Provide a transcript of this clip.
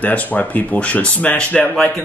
That's why people should smash that like and